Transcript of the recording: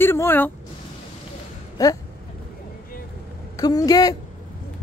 이름 뭐예요? 예? 금계.